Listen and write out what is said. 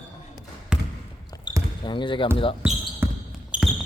자, 경기 재개합니다.